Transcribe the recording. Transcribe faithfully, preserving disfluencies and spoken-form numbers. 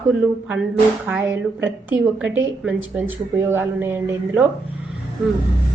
ఆకులు, పండ్లు, కాయలు ప్రతి ఒక్కటి మంచి మంచి ఉపయోగాలు ఉన్నాయండి ఇందులో.